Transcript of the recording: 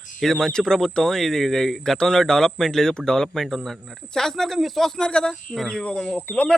ఇది మంచి ప్రభుత్వం. ఇది గతంలో డెవలప్మెంట్ లేదు, ఇప్పుడు డెవలప్మెంట్ ఉంది అంటున్నారు. చేస్తున్నారు కదా, మీరు చూస్తున్నారు కదా, మీరు ఒక కిలోమీటర్.